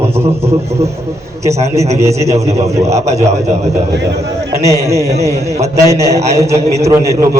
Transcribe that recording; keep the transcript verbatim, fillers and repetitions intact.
કે શાંતિથી બેસી જાવ ને બાપુ, આ બાજુ આવજો, આ બાજુ. અને બધાને આયોજક મિત્રોને એટલું.